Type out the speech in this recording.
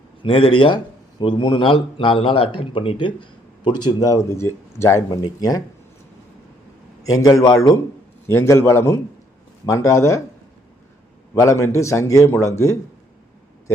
நேரடியாக ஒரு 3 நாள் 4 நாள் அட்டன் பண்ணிவிட்டு பிடிச்சிருந்தா வந்து ஜாயின் பண்ணிக்கங்க. எங்கள் வாழ்வும் எங்கள் வளமும் மன்றாத வளம் என்று சங்கே முழங்கு.